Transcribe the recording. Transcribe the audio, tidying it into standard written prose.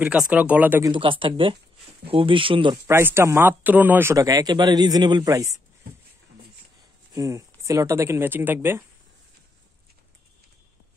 কাজ করা, গলাতেও কিন্তু কাজ থাকবে, খুবই সুন্দর। প্রাইসটা মাত্র 900 টাকা, একেবারে রিজনেবল প্রাইস। সেলোয়ারটা দেখেন ম্যাচিং থাকবে।